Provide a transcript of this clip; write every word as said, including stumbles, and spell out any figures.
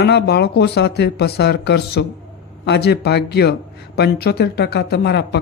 નાના બાળકો સાથે પસાર કરશો. આજે ભાગ્ય પંચોતેર ટકા તમારા.